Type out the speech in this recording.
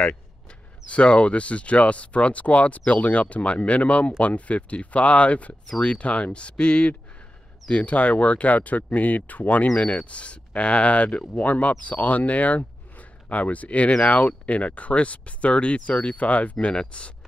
Okay, so this is just front squats, building up to my minimum, 155, 3 times speed. The entire workout took me 20 minutes. Add warm-ups on there. I was in and out in a crisp 30, 35 minutes.